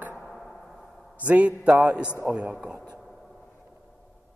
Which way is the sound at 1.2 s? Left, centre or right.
Right.